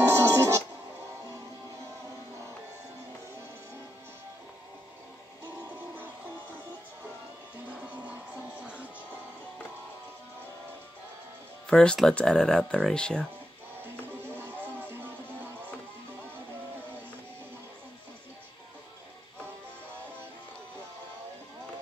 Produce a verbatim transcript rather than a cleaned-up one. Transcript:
First, let's edit out the ratio.